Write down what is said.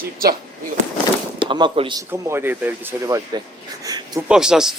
입장 이거 밥막걸리 실컷 먹어야 되겠다. 이렇게 저렴할 때 두 박스 샀어.